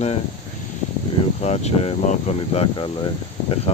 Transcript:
במיוחד שמרקו נדלק על.